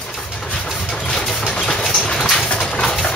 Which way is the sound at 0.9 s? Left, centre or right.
Centre.